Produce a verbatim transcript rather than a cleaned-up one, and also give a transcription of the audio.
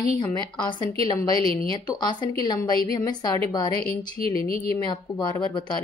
ही हमें आसन की लंबाई लेनी है। तो आसन की लंबाई भी हमें साढ़े बारह इंच ही लेनी है, ये मैं आपको बार बार बता रही हूँ।